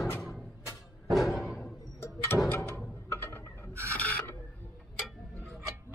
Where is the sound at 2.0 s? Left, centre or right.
Left.